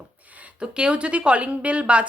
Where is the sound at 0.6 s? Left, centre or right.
Centre.